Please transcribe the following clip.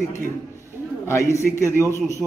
Ahí sí que Dios usó.